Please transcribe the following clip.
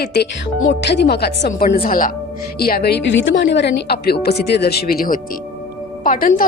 येथे मोठ्या दिमाखात संपन्न झाला. यावेळी विविध मान्यवरांनी आपली उपस्थिती दर्शविली होती. पाटण.